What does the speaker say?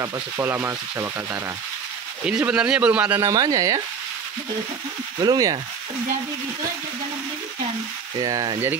Berapa sekolah masuk sama Kaltara. Ini sebenarnya belum ada namanya ya? Belum ya? Terjadi gitu aja jalan pendidikan. Ya, jadi.